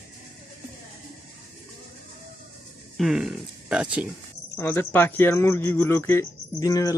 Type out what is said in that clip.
Touching. আমাদের পাখি আর মুরগিগুলোকে দিনের বেলা।